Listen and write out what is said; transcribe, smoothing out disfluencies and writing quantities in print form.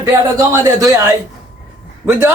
টেয়াটা জমা দে তুই আই, বুঝছ?